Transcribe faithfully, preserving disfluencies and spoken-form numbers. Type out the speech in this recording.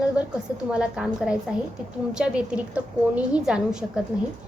कसं तुम्हाला काम करायचं आहे ते तुमच्या व्यतिरिक्त कोणीही जाणू शकत नाही.